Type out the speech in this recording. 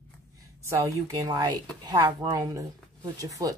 So you can like have room to put your foot.